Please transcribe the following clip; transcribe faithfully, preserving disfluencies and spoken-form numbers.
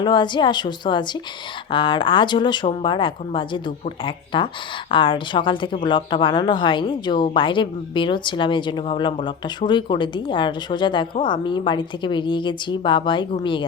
ভালো আছি আর সুস্থ আছি। আর আজ হলো সোমবার, এখন বাজে দুপুর একটা। আর সকাল থেকে ব্লগটা বানানো হয়নি, যে বাইরে বেরোচ্ছিলাম এই জন্য ভাবলাম ব্লগটা শুরুই করে দিই। আর সোজা দেখো আমি বাড়ি থেকে বেরিয়ে গেছি, বাবাই ঘুমিয়ে গেছে।